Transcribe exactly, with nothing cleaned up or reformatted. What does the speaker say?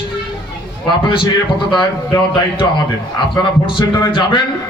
আপনাদের সেই নিরাপত্তা দেওয়ার দায়িত্ব আমাদের। আপনারা ভোট সেন্টারে যাবেন।